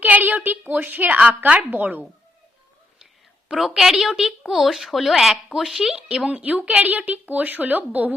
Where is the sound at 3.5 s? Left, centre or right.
Centre.